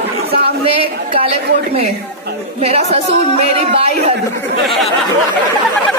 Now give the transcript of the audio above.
सामने काले कोट में मेरा ससुर मेरी बाई हद।